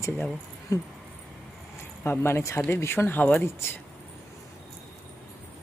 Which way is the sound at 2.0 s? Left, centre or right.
Left.